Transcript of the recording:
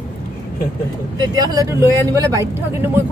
তেতিয়াহ'লেতো লৈ আনিবলৈ বাধ্য, কিন্তু মই।